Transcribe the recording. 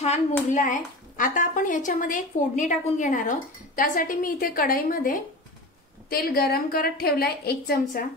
छान मुरला आहे. आता आपण ह्याच्यामध्ये एक फोडणी टाकून घेणार आहोत. त्यासाठी मी इथे कढईमध्ये तेल गरम करत ठेवलंय 1 चमचा.